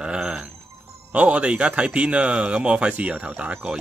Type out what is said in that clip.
好，我哋而家睇片啦，咁我費事由頭打過。